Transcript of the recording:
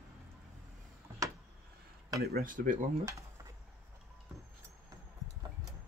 Let it rest a bit longer.